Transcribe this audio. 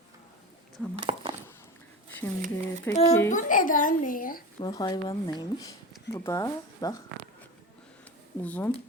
Tamam. Şimdi peki Bu neden ne ya? Bu hayvan neymiş? Bu da bak uzun.